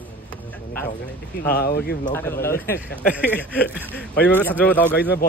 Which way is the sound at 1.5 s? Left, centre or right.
Left.